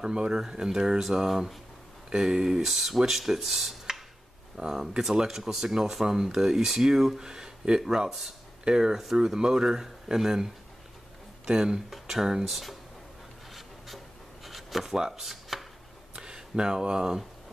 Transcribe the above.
Motor, and there's a switch that's gets electrical signal from the ECU. It routes air through the motor and then turns the flaps. Now,